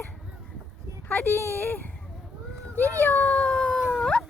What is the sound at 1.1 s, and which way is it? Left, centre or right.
Speech, left.